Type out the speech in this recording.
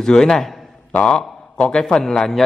Dưới này. Đó, có cái phần là nhận.